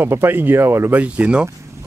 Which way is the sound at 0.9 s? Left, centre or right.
Centre.